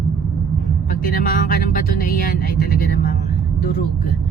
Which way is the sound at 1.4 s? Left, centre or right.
Left.